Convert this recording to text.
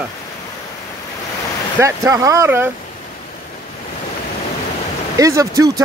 That Taharah is of two